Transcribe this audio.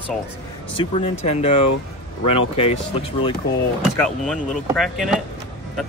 Super Nintendo rental case. Looks really cool. It's got one little crack in it.